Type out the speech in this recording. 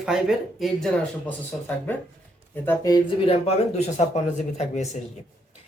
5-এর 8 generation processor থাকবে। এতে আপনি 8 জিবি র্যাম পাবেন, 256 জিবি থাকবে এসএসডি।